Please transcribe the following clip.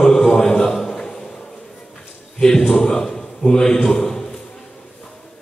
Kohainda, hebi toka, unagi toka.